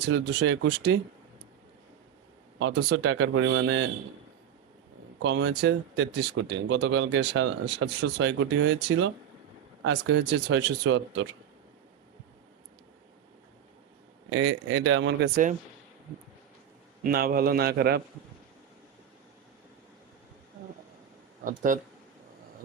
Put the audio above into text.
ছিল 221টি, অথচ টাকার পরিমাণে কম হয়েছে 33 কোটি। গতকালকে 706 কোটি হয়েছিল, আজকে হয়েছে 674। এটা আমার কাছে না ভালো না খারাপ, অর্থাৎ।